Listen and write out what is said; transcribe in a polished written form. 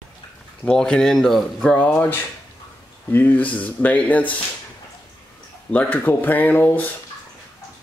Walking in the garage, uses maintenance, electrical panels.